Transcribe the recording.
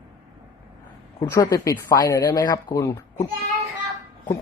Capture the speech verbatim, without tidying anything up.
คุณช่วยไปปิดไฟหน่อยได้ไหมครับ คุณ คุณ ได้ครับ คุณ